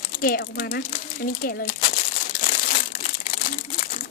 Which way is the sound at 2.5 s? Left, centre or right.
Left.